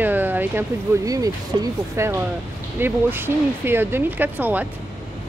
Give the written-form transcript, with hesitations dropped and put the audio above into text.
Avec un peu de volume, et puis celui pour faire les brushings, il fait 2400 watts.